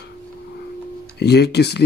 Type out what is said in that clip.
ये किस लिए?